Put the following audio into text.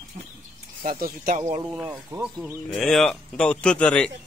168 no. Go. Iya, entuk udut, Rik.